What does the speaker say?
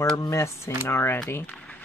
We're missing already.